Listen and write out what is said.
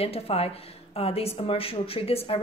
Identify these emotional triggers. I